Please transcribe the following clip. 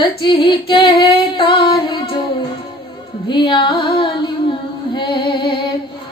सच ही कहता है जो भी आलिम है।